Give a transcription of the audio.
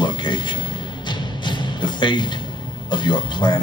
Location. The fate of your planet.